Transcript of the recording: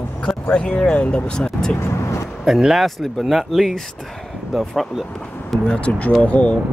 Clip right here and double-sided tape. And lastly but not least, the front lip. We have to drill a hole.